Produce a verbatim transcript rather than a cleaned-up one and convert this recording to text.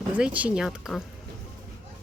Зайченятка.